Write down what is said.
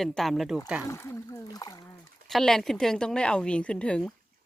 เป็นตามฤดูกาล ขึ้นเทิงจ้า คันแลนขึ้นเทิงต้องได้เอาวิ่งขึ้นเทิง